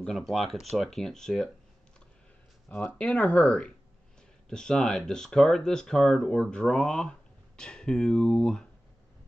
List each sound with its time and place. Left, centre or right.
0.0 s speech: centre
3.0 s speech: centre